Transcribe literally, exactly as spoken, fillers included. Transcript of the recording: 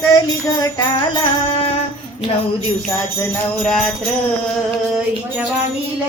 घटाला. नऊ दिवसाच नवरात्र हिच्या वाणीला.